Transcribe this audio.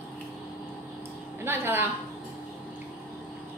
Anh nói sao nào?